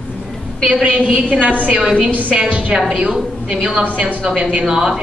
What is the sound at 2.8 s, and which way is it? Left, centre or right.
A woman's voice, centre.